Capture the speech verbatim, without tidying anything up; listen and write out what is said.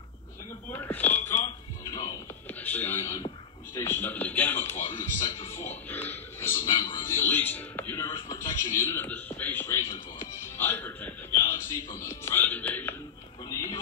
Singapore? Hong Kong? Well, no. Actually, I, I'm, I'm stationed up in the Gamma Quadrant of Sector four as a member of the elite Universe Protection Unit of the Space Ranger Corps. I protect the galaxy from the threat of invasion, from the evil.